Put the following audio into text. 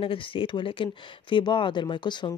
negative CD8، ولكن في بعض ال mycosis.